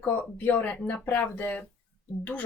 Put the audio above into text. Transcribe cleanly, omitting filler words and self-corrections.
Biorę naprawdę dużo.